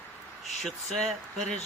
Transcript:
Що це пережиток.